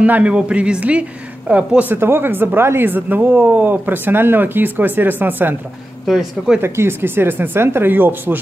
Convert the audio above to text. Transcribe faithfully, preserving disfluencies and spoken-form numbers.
Нам его привезли после того, как забрали из одного профессионального киевского сервисного центра. То есть какой-то киевский сервисный центр ее обслужил.